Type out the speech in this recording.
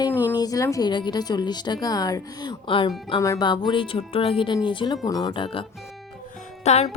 নিয়ে নিয়েছিলাম, সেই রাখিটা 40 টাকা। আর আর আমার বাবুর এই ছোট্ট রাখিটা নিয়েছিল 15 টাকা। তারপর।